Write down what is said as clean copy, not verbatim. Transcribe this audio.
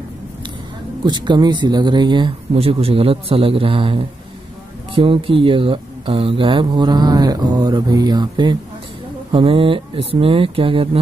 कुछ कमी सी लग रही है मुझे, कुछ गलत सा लग रहा है क्योंकि ये गायब हो रहा है। और अभी यहाँ पे हमें इसमें क्या करना।